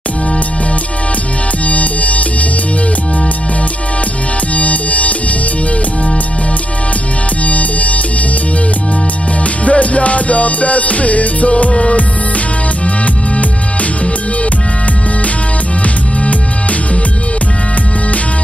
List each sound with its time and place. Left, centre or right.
1.7 s music: left
4.6 s music: left
7.4 s music: left
9.7 s music: left